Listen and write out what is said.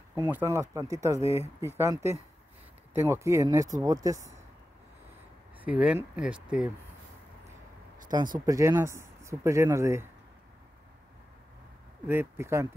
Cómo están las plantitas de picante que tengo aquí en estos botes. Si ven, están súper llenas, súper llenas de picante.